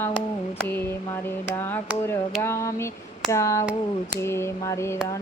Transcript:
જાવું છે, મારે ડાકોર ગામે જાવું છે, મારે.